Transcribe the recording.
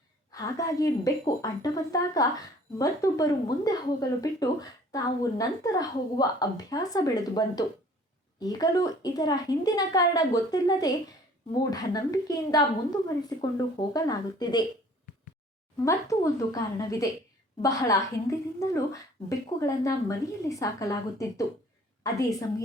ಹಾಗಾಗಿ ಬೆಕ್ಕು ಅಡ್ಡ ಬಂದಾಗ ಮತ್ತೊಬ್ಬರು ಮುಂದೆ ಹೋಗಲು ಬಿಟ್ಟು ತಾವು ನಂತರ ಹೋಗುವ ಅಭ್ಯಾಸ ಬೆಳೆದು ಬಂತು. ಈಗಲೂ ಇದರ ಹಿಂದಿನ ಕಾರಣ ಗೊತ್ತಿಲ್ಲದೆ ಮೂಢನಂಬಿಕೆಯಿಂದ ಮುಂದುವರಿಸಿಕೊಂಡು ಹೋಗಲಾಗುತ್ತಿದೆ. ಮತ್ತು ಒಂದು ಕಾರಣವಿದೆ. ಬಹಳ ಹಿಂದಿನಿಂದಲೂ ಬೆಕ್ಕುಗಳನ್ನು ಮನೆಯಲ್ಲಿ ಸಾಕಲಾಗುತ್ತಿತ್ತು. ಅದೇ ಸಮಯ.